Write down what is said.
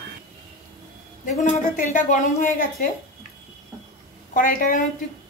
দেখুন আমাদের তেলটা গরম হয়ে গেছে। কড়াইটাকে আমি একটু